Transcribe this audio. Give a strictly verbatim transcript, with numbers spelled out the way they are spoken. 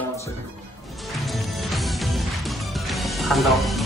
Handle.